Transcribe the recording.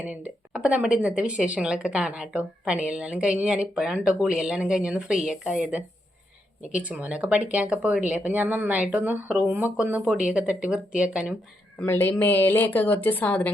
ഉണ്ട്. അപ്പോൾ നമ്മുടെ ഇന്നത്തെ വിശേഷങ്ങളൊക്കെ കാണാം കേട്ടോ. പണിയെല്ലാം കഴിഞ്ഞ് ഞാൻ ഇപ്പോഴാണ് കേട്ടോ കുളിയെല്ലാം കഴിഞ്ഞൊന്ന് ഫ്രീ ഒക്കെ ആയത്. ഇനി കിച്ചുമോനൊക്കെ പഠിക്കാനൊക്കെ പോയില്ലേ. അപ്പം ഞാൻ നന്നായിട്ടൊന്ന് റൂമൊക്കെ ഒന്ന് പൊടിയൊക്കെ തട്ടി വൃത്തിയാക്കാനും നമ്മളുടെ ഈ മേലെയൊക്കെ കുറച്ച് സാധനങ്ങൾ.